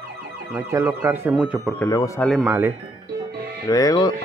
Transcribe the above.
No hay que alocarse mucho porque luego sale mal, ¿eh? Luego.